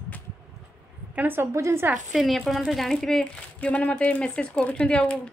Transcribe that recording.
କାରଣ ସବୁ ଜିନିଷ ଆସେନି, ଆପଣମାନେ ତ ଜାଣିଥିବେ, ଯେଉଁମାନେ ମୋତେ ମେସେଜ୍ କରୁଛନ୍ତି ଆଉ।